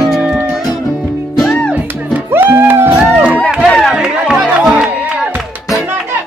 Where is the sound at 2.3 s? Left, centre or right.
Right.